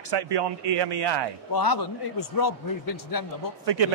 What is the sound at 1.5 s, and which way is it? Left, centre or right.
A man's voice, left.